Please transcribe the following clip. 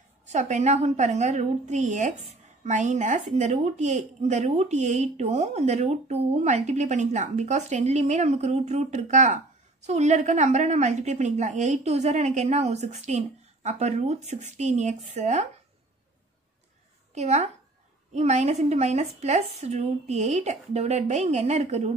So அப்போ என்ன ஆகும்னு பாருங்கள். Root three X minus இந்த ரூட் எயிட்டும் இந்த ரூட் டூவும் மல்டிப்ளை பண்ணிக்கலாம். Because ரெண்டுலேயுமே நமக்கு ரூட் ரூட் இருக்கா? ஸோ உள்ளே இருக்க நம்பரை நான் மல்டிப்ளை பண்ணிக்கலாம். Eight two sir எனக்கு என்ன ஆகும்? 16. அப்போ root 16 x, ஓகேவா? Minus into minus plus root eight divided by இங்கே என்ன இருக்குது? ரூட்.